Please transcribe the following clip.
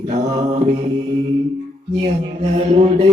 പിതാവേ, ഞങ്ങളുടെ.